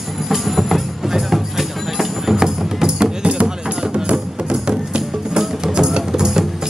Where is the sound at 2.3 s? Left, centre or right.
Right.